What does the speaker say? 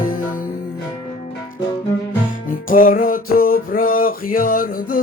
Kara toprak yardı.